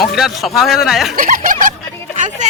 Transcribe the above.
নখকেইটা চফা হৈ আছে নাই? আছে।